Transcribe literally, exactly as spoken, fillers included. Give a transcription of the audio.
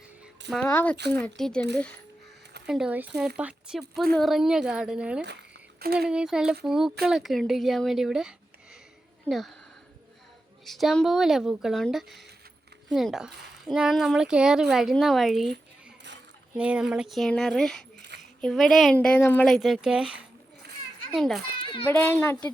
മാവൊക്കെ നട്ടിട്ടുണ്ട്. കണ്ടോ ഗൈസ്, നല്ല പച്ചപ്പ് നിറഞ്ഞ ഗാർഡനാണ്. അങ്ങനെ ഗൈസ്, നല്ല പൂക്കളൊക്കെ ഉണ്ട് ചെയ്യാൻ വേണ്ടി ഇവിടെ. കണ്ടോ, ഇഷ്ടംപോലെ പൂക്കളുണ്ട്. ഉണ്ടോ, ഇതാണ് നമ്മൾ കയറി വരുന്ന വഴി. ദേ നമ്മളെ കിണർ ഇവിടെയുണ്ട്. നമ്മളിതൊക്കെ ഉണ്ടോ ഇവിടെ നട്ടി.